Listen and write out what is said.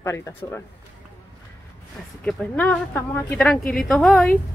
Lamparita solar. Así que pues nada, estamos aquí tranquilitos hoy.